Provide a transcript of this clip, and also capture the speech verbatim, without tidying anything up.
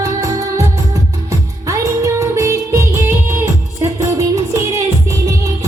അരിഞ്ഞു വീഴ്ത്തിയേ ശത്രുവിൻ ശിരസിനെ.